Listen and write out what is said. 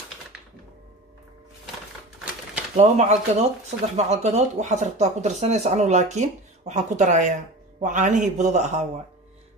2 macalgadood, 3 macalgadood, waxaad rabtaa ku darsanaysa. Anugu laakiin waxaan ku darayaa waa caanihii budada ahaa waay.